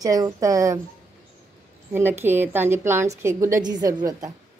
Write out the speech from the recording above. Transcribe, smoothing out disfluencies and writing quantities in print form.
چيو ته هن کي توهان جي پلانٽس کي گڏ جي ضرورت آهي.